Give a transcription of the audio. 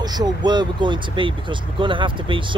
Not sure where we're going to be because we're going to have to be